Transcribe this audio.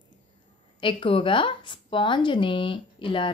ఎక్కువగా స్పాంజ్ని ఇలా